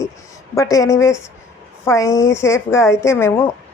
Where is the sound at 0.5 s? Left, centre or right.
Centre.